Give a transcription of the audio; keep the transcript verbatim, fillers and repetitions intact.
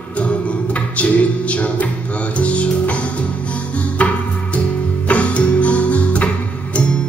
너무 지쳐버렸어.